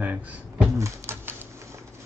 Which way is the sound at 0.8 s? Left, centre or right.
Right.